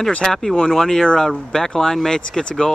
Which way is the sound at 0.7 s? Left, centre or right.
Centre.